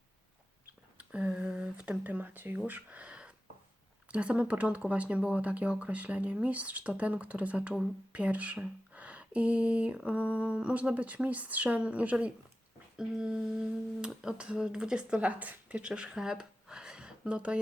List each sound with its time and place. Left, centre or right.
0.9 s a sound: centre
2.6 s speech: right
13.0 s humming: centre
14.2 s speech: centre